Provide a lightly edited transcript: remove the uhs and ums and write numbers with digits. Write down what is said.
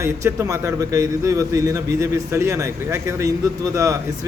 ಎಚ್ಚೆತ್ತು ಮಾತಾಡಬೇಕಾಗಿದ್ದು ಇವತ್ತು ಇಲ್ಲಿನ ಬಿಜೆಪಿ ಸ್ಥಳೀಯ ನಾಯಕರು. ಯಾಕೆಂದರೆ ಹಿಂದುತ್ವದ ಹೆಸರಿನ.